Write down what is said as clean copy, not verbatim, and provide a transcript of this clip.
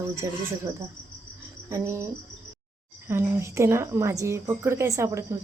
उजेड दिसत होता. आणि आणि इथे ना माझी पकड काही सापडत नव्हती.